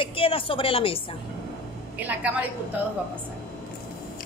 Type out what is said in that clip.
Queda sobre la mesa. En la Cámara de Diputados va a pasar.